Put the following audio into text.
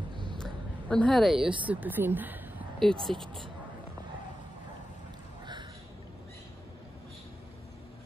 Men här är ju superfin utsikt.